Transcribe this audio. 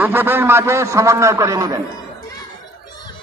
নিজেদের মাঝে সমন্বয় করে নেবেন।